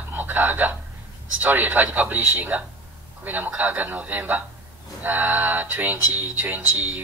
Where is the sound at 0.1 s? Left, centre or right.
Right.